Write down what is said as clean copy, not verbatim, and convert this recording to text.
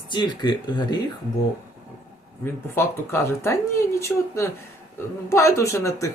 Настільки гріх, бо він по факту каже: та ні, нічого не байдуже на тих.